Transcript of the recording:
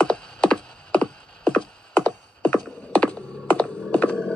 (no speech)